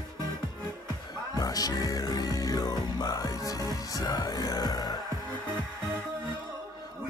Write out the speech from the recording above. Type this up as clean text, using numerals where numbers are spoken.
My chérie, you're my desire.